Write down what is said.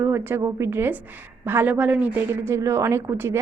হচ্ছে গোপী ড্রেস। ভালো ভালো নিতে গেলে যেগুলো অনেক কুচি দেয়।